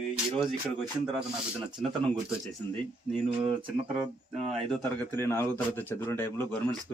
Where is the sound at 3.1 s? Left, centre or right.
Right.